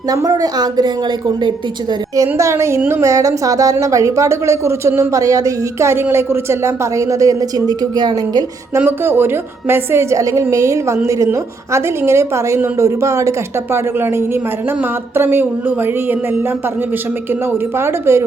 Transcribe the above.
നമ്മളുടെ ആഗ്രഹങ്ങളെ കൊണ്ട് എത്തിച്ചു തരും. എന്താണ് ഇന്ന് മാഡം സാധാരണ വഴിപാടുകളെക്കുറിച്ചൊന്നും പറയാതെ ഈ കാര്യങ്ങളെക്കുറിച്ചെല്ലാം പറയുന്നത് എന്ന് ചിന്തിക്കുകയാണെങ്കിൽ, നമുക്ക് ഒരു മെസ്സേജ് അല്ലെങ്കിൽ മെയിൽ വന്നിരുന്നു. അതിൽ ഇങ്ങനെ പറയുന്നുണ്ട്, ഒരുപാട് കഷ്ടപ്പാടുകളാണ്, ഇനി മരണം മാത്രമേ ഉള്ളൂ വഴി എന്നെല്ലാം പറഞ്ഞ് വിഷമിക്കുന്ന ഒരുപാട് പേരുണ്ട്.